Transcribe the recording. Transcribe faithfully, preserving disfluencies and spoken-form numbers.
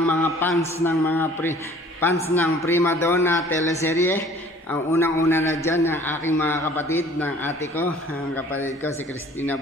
Mga fans ng mga pri, fans ng Prima Donna teleserye. Ang unang-una na dyan ng aking mga kapatid, ng ate ko, ang kapatid ko si Christina.